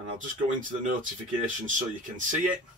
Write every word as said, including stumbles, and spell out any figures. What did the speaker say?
And I'll just go into the notifications so you can see it.